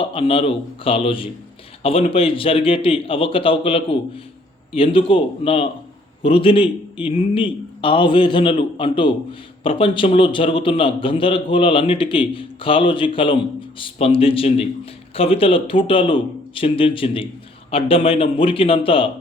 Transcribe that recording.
అన్నారు కాళోజీ. అవనిపై జరిగేటి అవకతవకలకు ఎందుకో నా హృదిని ఇన్ని ఆవేదనలు అంటూ ప్రపంచంలో జరుగుతున్న గందరగోళాలన్నిటికీ కాళోజీ కలం స్పందించింది. కవితల తూటాలు చిందించింది. అడ్డమైన మురికినంతా.